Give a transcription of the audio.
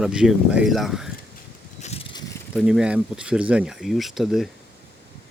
Sprawdziłem maila, to nie miałem potwierdzenia i już wtedy.